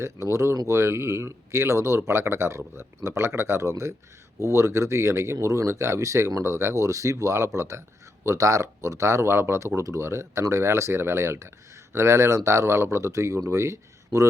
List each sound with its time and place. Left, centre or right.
0.0 s speech: right